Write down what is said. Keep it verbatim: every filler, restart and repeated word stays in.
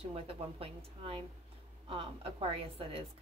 With at one point in time. Um, Aquarius, that is.